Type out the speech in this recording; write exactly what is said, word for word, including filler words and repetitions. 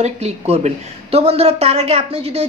Click করবেন। তো বন্ধুরা, তার আগে আপনি যদি